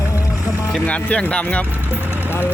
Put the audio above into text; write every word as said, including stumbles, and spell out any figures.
ทีมงานเที่ยงธรรมครับ